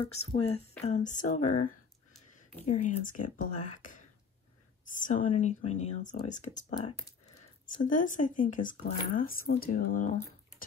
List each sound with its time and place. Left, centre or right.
0.0 s speech: left
6.5 s speech: left